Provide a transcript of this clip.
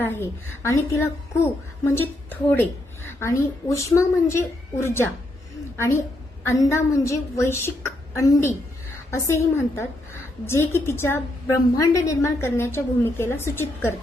आहे आणि तिला कु म्हणजे थोडे आणि उष्मा म्हणजे ऊर्जा आणि अंडा म्हणजे वैश्विक अंडी असेही म्हणतात, जे की तिच्या ब्रह्मांड निर्माण करण्याच्या भूमिकेला सूचित करते.